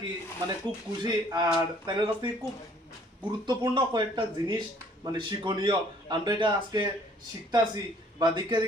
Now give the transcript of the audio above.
মানে খুব খুশি, আর তাদের কাছ থেকে খুব গুরুত্বপূর্ণ কয়েকটা জিনিস মানে শিক্ষণীয়, আমরা এটা আজকে শিখতাছি বা দেখে।